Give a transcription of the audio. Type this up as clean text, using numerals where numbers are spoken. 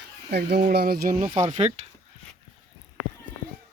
একদম উড়ানোর জন্য পারফেক্ট।